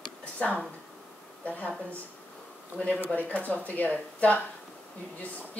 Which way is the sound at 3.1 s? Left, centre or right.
Left.